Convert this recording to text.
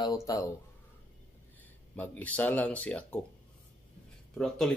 Tao-tao. Mag-isa lang si ako. Pero actually,